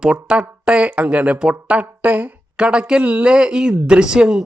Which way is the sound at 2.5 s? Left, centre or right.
Centre.